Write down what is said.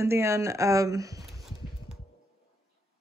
And then